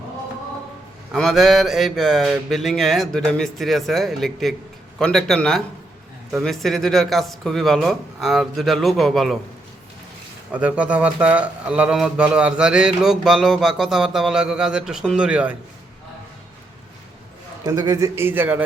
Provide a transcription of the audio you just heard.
আমাদের এই বিল্ডিংয়ে দুইটা মিস্ত্রি আছে, ইলেকট্রিক কন্ট্রাক্টর না, তো মিস্ত্রি দুইটার কাজ খুবই ভালো আর দুইটা লোকও ভালো। ওদের কথাবার্তা আল্লাহর রহমত ভালো। আর যারই লোক ভালো বা কথাবার্তা ভালো হয়, কাজ একটু সুন্দরই হয়। কিন্তু এই যে এই জায়গাটা।